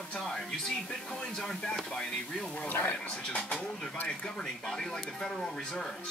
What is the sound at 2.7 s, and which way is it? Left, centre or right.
Speech, left.